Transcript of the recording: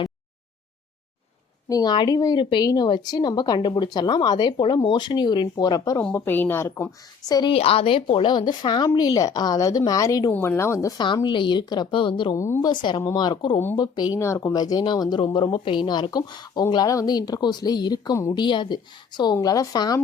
நீங்கள் அடிவயிறு பெயினை வச்சு நம்ம கண்டுபிடிச்சிடலாம். அதே போல் மோஷன் யூரின் போகிறப்ப ரொம்ப பெயினாக இருக்கும். சரி, அதே போல் வந்து ஃபேமிலியில், அதாவது மேரிடு உமன்லாம் வந்து ஃபேமிலியில் இருக்கிறப்ப வந்து ரொம்ப சிரமமாக இருக்கும், ரொம்ப பெயினாக இருக்கும். வெஜைனா வந்து ரொம்ப ரொம்ப பெயினாக இருக்கும். உங்களால் வந்து இன்டர்கோர்ஸ்லேயே இருக்க முடியாது. ஸோ உங்களால் ஃபேமிலி.